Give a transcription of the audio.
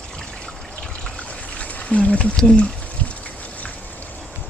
มาบ่ทุกต้น